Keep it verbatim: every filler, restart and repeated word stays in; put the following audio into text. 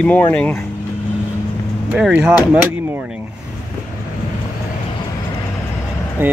Morning. Very hot, muggy morning.